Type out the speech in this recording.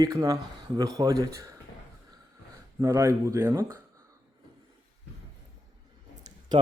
Вікна виходять на райбудинок.